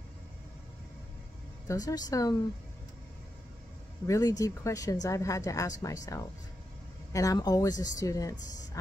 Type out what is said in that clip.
Those are some really deep questions I've had to ask myself. And I'm always a student.